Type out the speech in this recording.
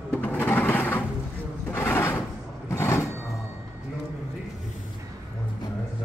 Un